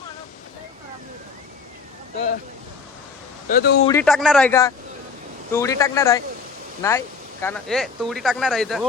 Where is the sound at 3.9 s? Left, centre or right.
Centre.